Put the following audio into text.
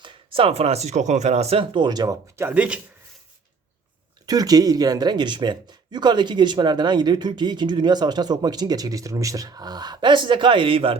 San Francisco Konferansı doğru cevap. Geldik Türkiye'yi ilgilendiren gelişmeye. Yukarıdaki gelişmelerden hangileri Türkiye'yi 2. Dünya Savaşı'na sokmak için gerçekleştirilmiştir? Ben size Kahire'yi verdim.